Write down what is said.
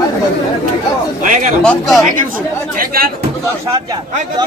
11 10,000।